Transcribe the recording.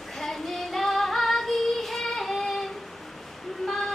खन लागी है।